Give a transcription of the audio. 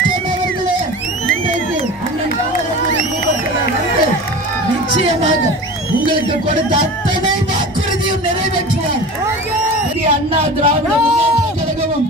அவர்களே இன்றைக்கு அண்ணன் காமராஜர் ரூபத்தில் வந்து நிச்சயமாக உங்களுக்கு கொடுத்த அத்தனை வாக்குறுதியும் நிறைவேற்றுவார். அண்ணா திராவிட முன்னேற்ற கழகமும்.